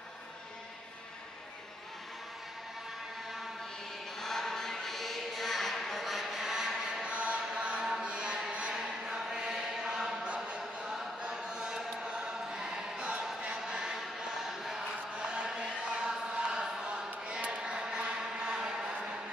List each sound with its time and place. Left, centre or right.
4.2 s chant: centre
7.2 s chant: right
8.7 s chant: centre
10.2 s chant: right
10.9 s chant: centre
15.1 s a sound: centre